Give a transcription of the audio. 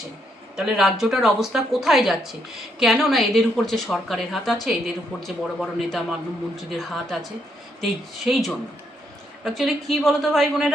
তাহলে রাজ্যটার অবস্থা কোথায় যাচ্ছে? কেন না এদের উপর যে সরকারের হাত আছে, এদের উপর যে বড় বড় নেতা মন্ত্রীদের হাত আছে, সেই জন্য। অ্যাকচুয়ালি কী বলতো ভাই বোনেরা?